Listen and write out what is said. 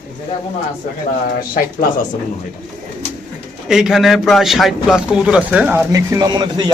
এই জায়গায় মনে হয় আছে প্রায় 60+ আছে মনে হয়। এইখানে প্রায় 60+ কবুতর আছে, আর ম্যাক্সিমাম মনে হচ্ছে।